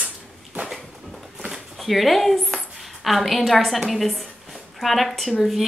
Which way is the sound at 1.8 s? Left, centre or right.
Centre.